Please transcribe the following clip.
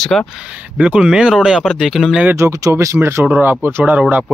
का बिल्कुल main road है यहाँ पर देखने को मिलेगा, जो कि 24 मीटर चौड़ा रोड आपको।